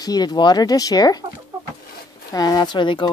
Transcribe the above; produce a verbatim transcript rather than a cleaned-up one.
Heated water dish here, and that's where they go.